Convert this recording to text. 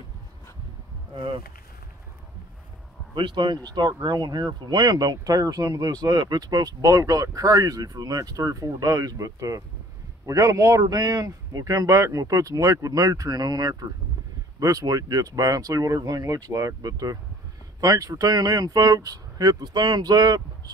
These things will start growing here if the wind don't tear some of this up. It's supposed to blow like crazy for the next 3 or 4 days, but we got them watered in. We'll come back and we'll put some liquid nutrient on after this week gets by and see what everything looks like. But thanks for tuning in, folks. Hit the thumbs up.